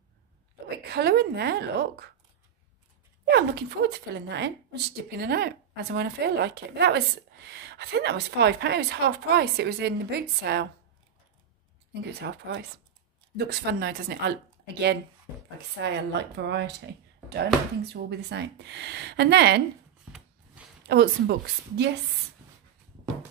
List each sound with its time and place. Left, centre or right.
0.8 s speech: right
3.3 s speech: right
12.2 s speech: right
20.1 s a sound: centre
20.8 s speech: right